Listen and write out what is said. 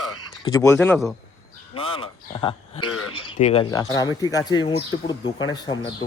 কিছু বলছে না তো? না না, ঠিক আছে। আর আমি ঠিক আছি এই মুহূর্তে পুরো দোকানের সামনে।